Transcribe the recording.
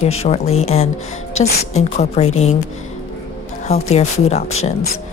Here shortly, and just incorporating healthier food options.